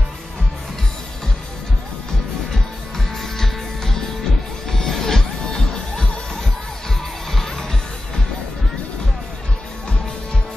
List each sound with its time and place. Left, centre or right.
3.3 s music: centre
7.3 s music: centre